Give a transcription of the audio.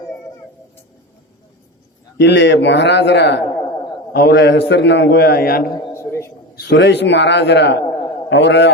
ಇಲ್ಲಿ ಮಹಾರಾಜರ ಅವರ ಹೆಸರು ನಮಗೂ ಯಾರು ಸುರೇಶ್ ಮಹಾರಾಜರ ಅವರ.